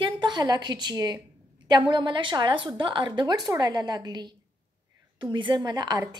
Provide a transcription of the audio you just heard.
अत्यंत हलाखीची आहे. त्यामुळं मला शाळासुद्धा अर्धवट सोडायला लागली. तुम्ही जर मला आर्थिक.